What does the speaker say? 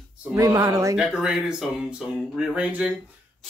Remodeling. Decorating, some rearranging.